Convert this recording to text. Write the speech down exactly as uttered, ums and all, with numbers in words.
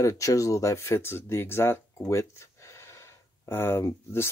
A chisel that fits the exact width. Um, this